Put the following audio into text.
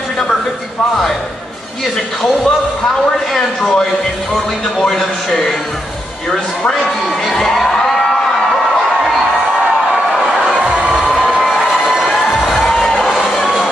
Entry number 55. He is a cola-powered android and totally devoid of shame. Here is Frankie, aka From One Piece.